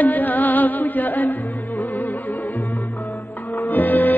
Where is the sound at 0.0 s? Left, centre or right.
Left.